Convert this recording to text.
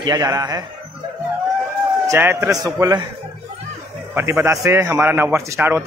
किया जा रहा है। चैत्र शुक्ल प्रतिपदा से हमारा नववर्ष स्टार्ट होता।